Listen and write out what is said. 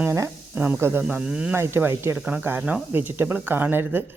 അങ്ങനെ നമുക്കത് നന്നായിട്ട് വഴറ്റിയെടുക്കണം. കാരണം വെജിറ്റബിൾ കാണരുത്.